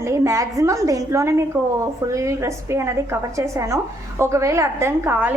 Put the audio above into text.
Maximum దీంట్లోనే మీకు full recipe అనేది కవర్ చేశాను. ఒకవేళ అర్థం కాలేదు.